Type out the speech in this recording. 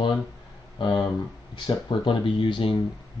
Except we're going to be using